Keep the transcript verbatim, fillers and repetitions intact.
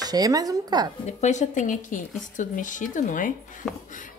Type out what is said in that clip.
Mexer mais um bocado. Depois já tem aqui isso tudo mexido, não é?